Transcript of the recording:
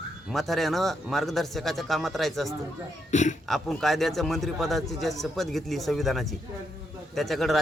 म्हाताऱ्यानं मार्गदर्शकाच्या कामात राहायचं असतं. आपण कायद्याच्या मंत्रिपदाची जे शपथ घेतली संविधानाची, त्याच्याकडे.